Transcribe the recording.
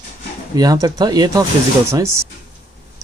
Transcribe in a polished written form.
यहाँ तक था, ये था फिजिकल साइंस।